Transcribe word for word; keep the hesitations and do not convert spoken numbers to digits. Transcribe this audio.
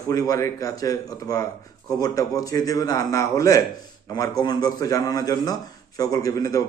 পরিবারের কাছে অথবা খবরটা পৌঁছে দেবেন, আর না হলে আমার কমেন্ট বক্সে জানানোর জন্য সকলকে বিনীত।